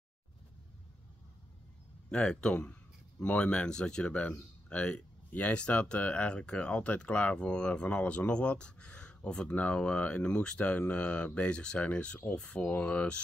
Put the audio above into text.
Nee, Tom, mooi mens dat je er bent. Hey, jij staat eigenlijk altijd klaar voor van alles en nog wat. Of het nou in de moestuin bezig zijn is of voor